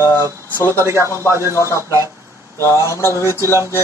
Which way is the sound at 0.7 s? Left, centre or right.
Right.